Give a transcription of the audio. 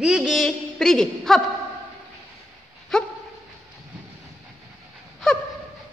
Digi, pridi, hop. Hop. Hop.